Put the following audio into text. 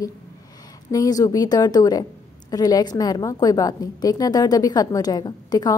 नहीं ज़ूबी, दर्द हो रहा है। रिलैक्स मेहरमा, कोई बात नहीं, देखना दर्द अभी ख़त्म हो जाएगा। दिखाओ।